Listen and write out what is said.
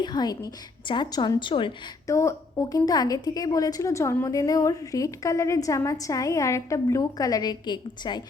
হয়নি, যা চঞ্চল। তো ও কিন্তু আগে থেকেই বলেছিল জন্মদিনে ওর রেড কালারের জামা চাই আর একটা ব্লু কালারের কেক চাই।